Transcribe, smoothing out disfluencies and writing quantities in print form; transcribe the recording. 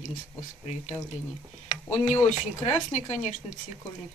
Один способ приготовления. Он не очень красный, конечно, свекольник.